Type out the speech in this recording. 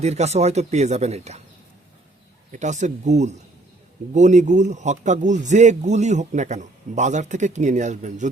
কাছে হয়তো পেয়ে যাবেন। এটা এটা হচ্ছে গুল, গনি গুল, হক্কা গুল, যে গুলই হোক না কেন বাজার থেকে কিনে নিয়ে আসবেন। যদি